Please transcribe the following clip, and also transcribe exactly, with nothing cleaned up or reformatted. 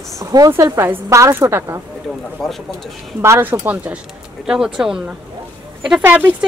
Wholesale price বারোশো টাকা, বারোশো পঞ্চাশ। বারোশো পঞ্চাশ। এটা হচ্ছে ওড়না। এটা ফ্যাব্রিক্সটা।